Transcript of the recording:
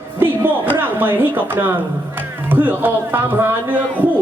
ได้มอบร่างใหม่ให้กับนาง เพื่อออกตามหาเนื้อคู่